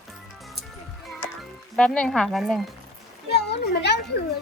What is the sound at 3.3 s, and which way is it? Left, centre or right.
Speech, left.